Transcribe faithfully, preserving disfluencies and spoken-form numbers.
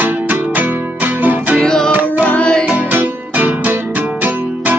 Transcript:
We feel alright.